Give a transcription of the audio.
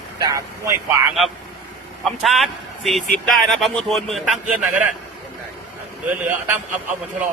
จากห้วยขวางครับ ปั๊มชาร์จ 40 ได้นะปั๊ม control มือตั้งเกินหน่อยก็ได้ เหลือตั้งเอาชะลอ